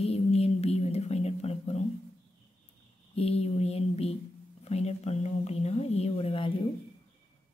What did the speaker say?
A union B வந்து find out பண்ண போகிறோம். A union B find out பண்ணோம் அப்படின்னா ஏவோட வேல்யூ.